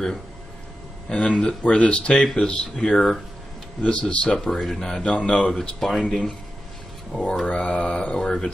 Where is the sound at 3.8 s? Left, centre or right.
Left.